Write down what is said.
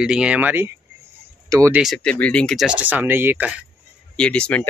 Building है हमारी, तो देख सकते हैं बिल्डिंग के जस्ट सामने ये डिसमेंटल।